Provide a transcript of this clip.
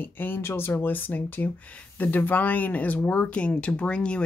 The angels are listening to you. The divine is working to bring you